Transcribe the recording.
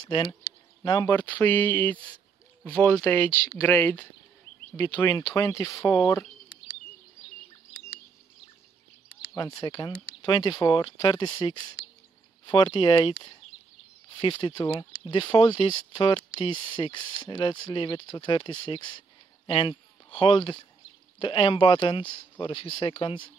Then number 3 is voltage grade between 24, 1 second, 24, 36, 48, 52. Default is 36. Let's leave it to 36 and hold the M buttons for a few seconds.